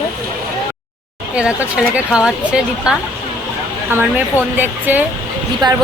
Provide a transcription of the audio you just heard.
এ দেখো ছেলেকে খাওয়াচ্ছে দীপা, আমার মেয়ে ফোন দেখছে। দীপার।